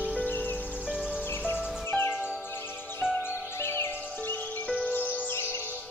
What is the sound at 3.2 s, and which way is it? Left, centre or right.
Music, left.